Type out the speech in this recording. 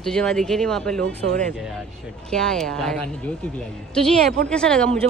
तुझे वहाँ दिखे नहीं, वहाँ पे लोग सो रहे थे। यार, shit. क्या यार? क्या खाने जो तू खिलाई। तुझे एयरपोर्ट कैसा लगा? मुझे।